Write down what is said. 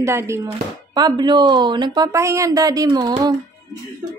Daddy mo. Pablo, nagpapahinga ang daddy mo.